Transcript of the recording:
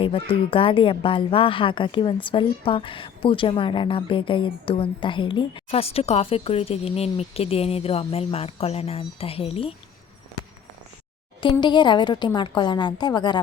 ಇವತ್ತು ಯುಗಾದಿ ಹಬ್ಬ ಅಲ್ವಾ, ಹಾಗಾಗಿ ಒಂದು ಸ್ವಲ್ಪ ಪೂಜೆ ಮಾಡೋಣ ಬೇಗ ಎದ್ದು ಅಂತ ಹೇಳಿ ಫಸ್ಟು ಕಾಫಿ ಕುಡಿತಿದ್ದೀನಿ. ಇನ್ನು ಮಿಕ್ಕಿದ್ದು ಏನಿದ್ರು ಆಮೇಲೆ ಮಾಡ್ಕೊಳ್ಳೋಣ ಅಂತ ಹೇಳಿ ತಿಂಡಿಗೆ ರವೆ ರೊಟ್ಟಿ ಮಾಡ್ಕೊಳ್ಳೋಣ ಅಂತ ಇವಾಗ.